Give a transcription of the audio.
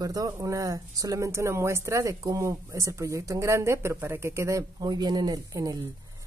Solamente una muestra de cómo es el proyecto en grande, pero para que quede muy bien en el